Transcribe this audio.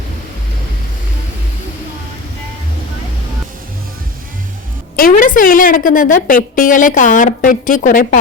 ഇവിടെ സെയിൽ നടക്കുന്നത് പെട്ടികള്, കാർപ്പറ്റ്, കുറെ.